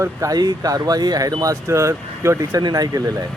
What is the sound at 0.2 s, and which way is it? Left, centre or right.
Speech, right.